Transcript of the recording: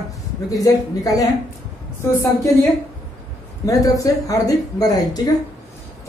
जो कि रिजल्ट निकाले हैं। तो सबके लिए मेरे तरफ से हार्दिक बधाई, ठीक है।